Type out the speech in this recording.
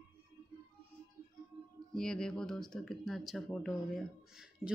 ये देखो दोस्तों कितना अच्छा फ़ोटो हो गया। जो।